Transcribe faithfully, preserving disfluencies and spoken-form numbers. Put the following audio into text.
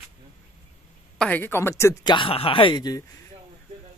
Pak, iki kok mejet kae iki.